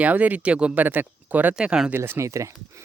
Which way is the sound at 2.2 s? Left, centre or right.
Right.